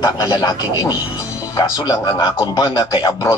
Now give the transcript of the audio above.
Nga lalaking ini. Kaso lang ang akon bana kay abroad.